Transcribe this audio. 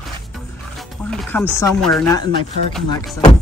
I wanted to come somewhere, not in my parking lot, because I